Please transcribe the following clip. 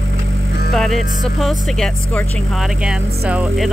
But it's supposed to get scorching hot again, so